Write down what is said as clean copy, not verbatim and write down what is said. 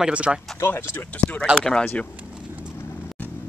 I give this a try? Go ahead, just do it. Just do it right I will camerize you.